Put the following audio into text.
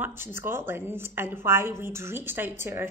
Much in Scotland and why we'd reached out to our